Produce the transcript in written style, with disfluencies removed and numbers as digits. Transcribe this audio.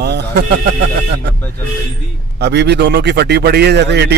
गाड़ी की स्पीड 80-90 चल रही थी। अभी भी दोनों की फटी पड़ी है जैसे।